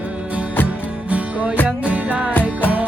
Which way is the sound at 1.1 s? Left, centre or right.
Right.